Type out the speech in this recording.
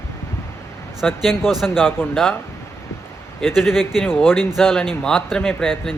సత్యం కోసం కాకుండా ఎదుటి వ్యక్తిని ఓడించాలని మాత్రమే ప్రయత్నం.